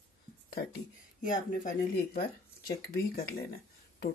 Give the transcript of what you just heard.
30। ये आपने फाइनली एक बार चेक भी कर लेना है।